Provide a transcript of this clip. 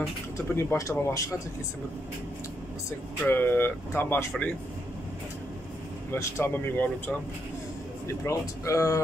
O tempo ali embaixo estava mais reta, aqui em cima assim está mais frio, mas está mesmo igual o tempo. E pronto.